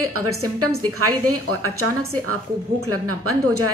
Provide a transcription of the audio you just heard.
अगर सिम्टम्स दिखाई दें और अचानक से आपको भूख लगना बंद हो जाए।